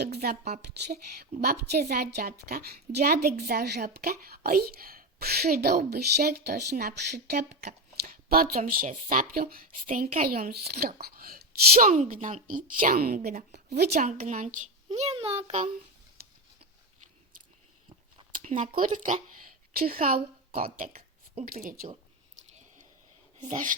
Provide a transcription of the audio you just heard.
Za babcię, babcię za dziadka, dziadek za rzepkę. Oj, przydałby się ktoś na przyczepkę. Pocą się, sapią, stękają srogo. Ciągną i ciągną, wyciągnąć nie mogą. Na kurkę czyhał kotek w ukryciu.